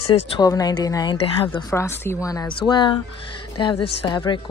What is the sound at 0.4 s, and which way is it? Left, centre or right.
Speech, centre.